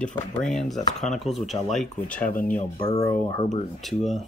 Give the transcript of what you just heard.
Different brands. That's Chronicles, which I like, which having, you know, Burrow, Herbert, and Tua.